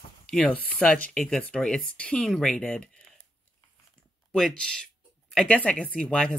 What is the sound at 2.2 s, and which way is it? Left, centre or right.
Speech, centre.